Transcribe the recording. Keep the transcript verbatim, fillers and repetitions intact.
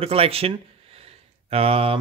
The collection. Um,